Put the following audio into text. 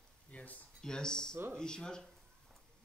Yes. Yes. Ishwar.